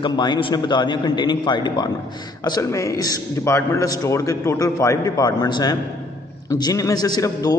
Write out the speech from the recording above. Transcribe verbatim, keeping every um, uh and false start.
Combine उसने बता दिया containing five department. असल में इस डिपार्टमेंटल स्टोर के total five departments हैं, जिनमें से सिर्फ दो।